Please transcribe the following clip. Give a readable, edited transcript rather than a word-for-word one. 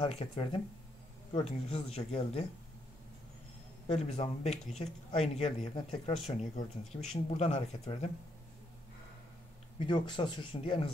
Hareket verdim. Gördüğünüz gibi hızlıca geldi. Belli bir zaman bekleyecek. Aynı geldiği yerden tekrar sönüyor gördüğünüz gibi. Şimdi buradan hareket verdim. Video kısa sürsün diye en hızlı.